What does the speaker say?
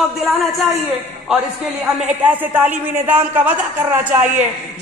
दिलाना चाहिए और इसके लिए हमें एक ऐसे तालीमी निज़ाम का वज़ा करना चाहिए।